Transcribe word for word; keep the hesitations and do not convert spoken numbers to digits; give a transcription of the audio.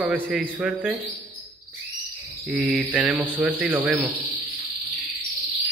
A ver si hay suerte. Y tenemos suerte y lo vemos.